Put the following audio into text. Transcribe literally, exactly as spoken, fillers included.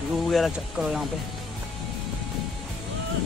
View वगैरह check करो यहाँ पे।